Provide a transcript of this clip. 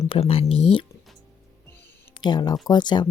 ประมาณนี้ เดี๋ยวเราก็จะ